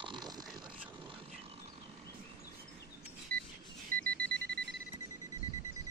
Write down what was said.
Kurwa, wykrywacz trzeba założyć.